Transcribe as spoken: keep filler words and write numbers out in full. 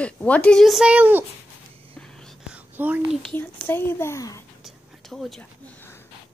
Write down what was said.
What did you say? Lauren, you can't say that. I told you.